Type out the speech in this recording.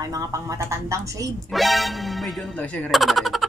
Ay, mga pang matatandang shade. Hindi, medyo ano talaga siya, red na red.